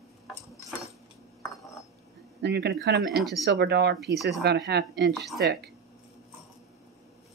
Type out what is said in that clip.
Then you're going to cut them into silver dollar pieces about a half inch thick.